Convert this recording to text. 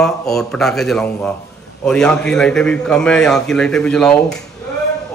और पटाखे जलाऊंगा। और यहाँ की लाइटें भी कम है, यहाँ की लाइटें भी जलाओ।